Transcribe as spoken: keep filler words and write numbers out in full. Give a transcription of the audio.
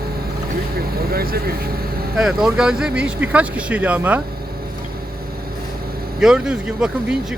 Büyük bir organize bir iş. Evet, organize bir iş, birkaç kişiyle ama. Gördüğünüz gibi bakın vinci.